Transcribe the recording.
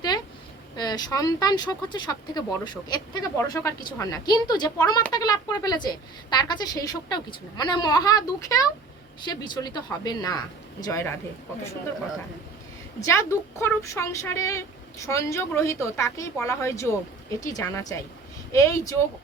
সন্তান শোক হচ্ছে সব থেকে বড় শোক, এর থেকে বড় শোক আর কিছু হয় না। কিন্তু যে পরমাত্মাকে লাভ করে ফেলেছে তার কাছে সেই শোকটাও কিছু না, মানে মহা দুঃখেও সে বিচলিত হবে না। জয় রাধে। কত সুন্দর কথা। যা দুঃখরূপ সংসারে সংযোগ রহিত তাকেই বলা হয় যোগ, এটি জানা চাই। এই যোগ।